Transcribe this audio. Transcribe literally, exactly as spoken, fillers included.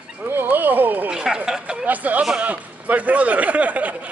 Oh, that's the other. My brother.